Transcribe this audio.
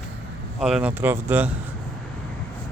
Ale naprawdę.